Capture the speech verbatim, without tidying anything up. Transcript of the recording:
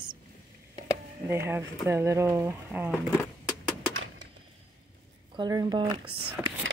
They have the little um, coloring box.